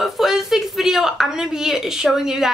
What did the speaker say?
For this week's video, I'm going to be showing you guys